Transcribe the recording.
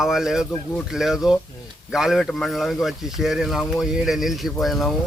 లేదు, గూట్ లేదు. గాలివీడు మండలానికి వచ్చి చేరినాము, ఈడే నిలిచిపోయినాము.